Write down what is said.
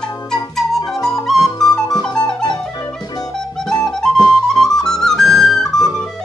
(no speech)